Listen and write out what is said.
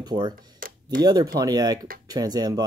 The other Pontiac Trans Am.